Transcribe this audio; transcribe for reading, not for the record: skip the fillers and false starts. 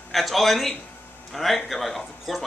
That's all I need. All right, I got my, of course, my